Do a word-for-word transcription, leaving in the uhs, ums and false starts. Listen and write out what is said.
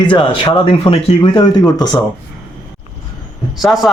যা সারাদিন ফোনে কি গুইতাগুইতি করতেছ? চাচা।